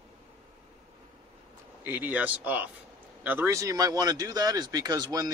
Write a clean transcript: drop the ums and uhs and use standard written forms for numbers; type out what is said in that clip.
ADS off. Now the reason you might want to do that is because when